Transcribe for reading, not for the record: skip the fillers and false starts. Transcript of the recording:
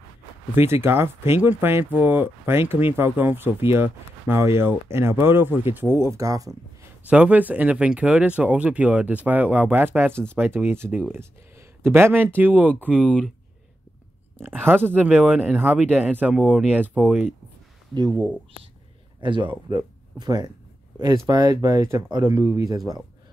It features Goth, Penguin fighting Comedian Falcone, Sofia, Mario, and Alberto for the control of Gotham. Surface and the Curtis will also appear, despite while Brass Bats despite the release of Lewis. The Batman 2 will include Hush as the villain and Harvey Dent and Sal Maroni as fully new roles as well. The friend, inspired by some other movies as well.